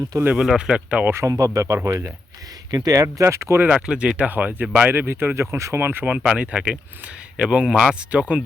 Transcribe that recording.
লেভেলের আসলে একটা অসম্ভব ব্যাপার হয়ে যায়। কিন্তু অ্যাডজাস্ট করে রাখলে যেটা হয় যে বাইরে ভিতরে যখন সমান সমান পানি থাকে এবং মাছ যখন